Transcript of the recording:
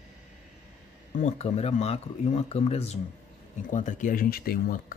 Uma câmera macro e uma câmera zoom. Enquanto aqui a gente tem uma